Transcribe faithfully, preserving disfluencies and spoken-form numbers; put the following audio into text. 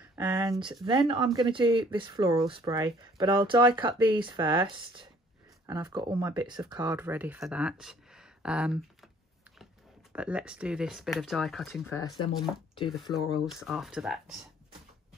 And then I'm gonna do this floral spray, but I'll die cut these first. And I've got all my bits of card ready for that. Um, but let's do this bit of die cutting first, then we'll do the florals after that.